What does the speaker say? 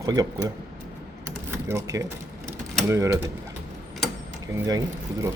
거의 없고요. 이렇게 문을 열어야 됩니다. 굉장히 부드럽.